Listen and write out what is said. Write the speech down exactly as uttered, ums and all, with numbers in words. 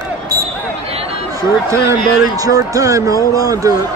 Short time, buddy. Short time. Hold on to it.